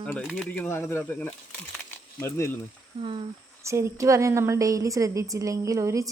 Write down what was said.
ഇങ്ങനെ ഇരിക്കുന്ന സാധനത്തിനകത്ത് ഇങ്ങനെ മരുന്ന് ചെല്ലുന്നത്. ശരിക്കും പറഞ്ഞാൽ നമ്മൾ ഡെയിലി ശ്രദ്ധിച്ചില്ലെങ്കിൽ ഒരു